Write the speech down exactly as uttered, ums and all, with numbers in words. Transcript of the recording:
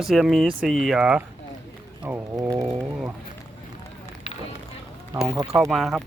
เสียมีสี่เหรอ โอ้โห น้องเขาเข้ามาครับ